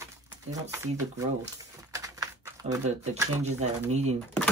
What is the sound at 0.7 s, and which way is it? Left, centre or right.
Speech, centre.